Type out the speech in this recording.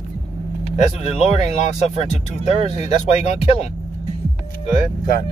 That's what the Lord ain't long suffering to 2/3. That's why he gonna kill him. Go ahead.